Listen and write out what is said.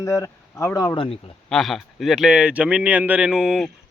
અંદર આવડો આવડો નીકળે. હા હા, એટલે જમીનની અંદર એનું.